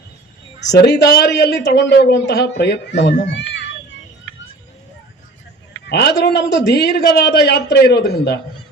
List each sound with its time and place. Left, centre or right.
0.7 s a man's voice: left
5.9 s a man's voice: left